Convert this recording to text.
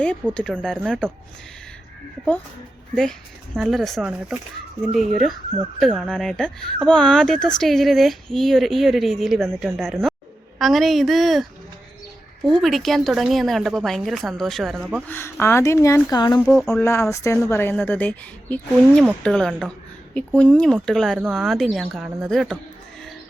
പൂത്തിട്ടുണ്ടായിരുന്നു കേട്ടോ. അപ്പോൾ ഇതേ നല്ല രസമാണ് കേട്ടോ ഇതിന്റെ ഈ ഒരു മുട്ട് കാണാനായിട്ട്. അപ്പോൾ ആദ്യത്തെ സ്റ്റേജിൽ ഇതേ ഈ ഒരു രീതിയിൽ വന്നിട്ടുണ്ടായിരുന്നു. അങ്ങനെ ഇത് പൂ പിടിക്കാൻ തുടങ്ങിയെന്ന് കണ്ടപ്പോൾ ഭയങ്കര സന്തോഷമായിരുന്നു. അപ്പോൾ ആദ്യം ഞാൻ കാണുമ്പോൾ ഉള്ള അവസ്ഥയെന്ന് പറയുന്നത് ദേ ഈ കുഞ്ഞു മുട്ടുകൾ കണ്ടോ, ഈ കുഞ്ഞു മുട്ടുകളായിരുന്നു ആദ്യം ഞാൻ കാണുന്നത് കേട്ടോ.